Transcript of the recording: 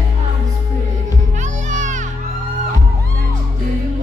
I was pretty. That you didn't.